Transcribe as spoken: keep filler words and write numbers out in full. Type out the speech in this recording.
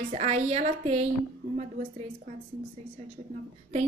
Aí ela tem uma, duas, três, quatro, cinco, seis, sete, oito, nove... Tem